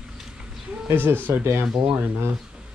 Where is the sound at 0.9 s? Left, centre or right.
Right.